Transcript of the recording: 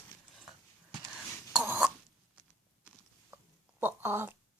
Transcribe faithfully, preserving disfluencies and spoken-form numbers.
뭐, 어,